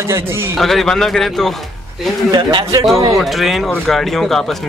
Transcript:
अगर ये बंद ना करें तो वो ट्रेन और गाड़ियों का आपस में।